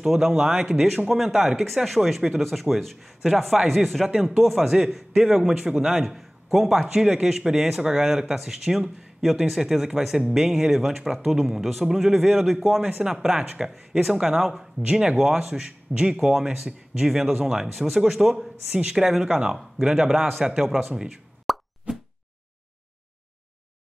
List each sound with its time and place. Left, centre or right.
0.0 s speech: centre
4.1 s speech: centre
18.7 s speech: centre
21.5 s plop: centre
21.9 s a sound: centre